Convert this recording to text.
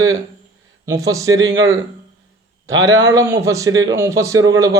മുഫസ്സിരിങ്ങൾ ധാരാളം മുഫസ്സിറുകൾ.